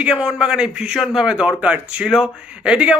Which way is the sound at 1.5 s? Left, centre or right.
Right.